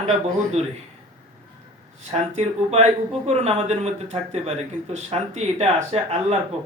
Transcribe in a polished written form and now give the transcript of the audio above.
আমরা বহু দূরে। শান্তির উপায় উপকরণ আমাদের মধ্যে থাকতে পারে, কিন্তু শান্তি এটা আসে আল্লাহর পক্ষ।